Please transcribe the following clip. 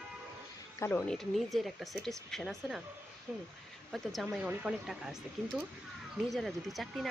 কারণ এটা নিজের একটা স্যাটিসফ্যাকশন আছে না। হয়তো জামাই অনেক অনেক টাকা আছে, কিন্তু নিজেরা যদি চাকরি না।